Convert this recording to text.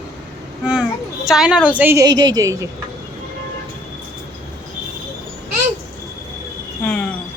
China rose, এই যে এই যে এই যে এই যে। হুম।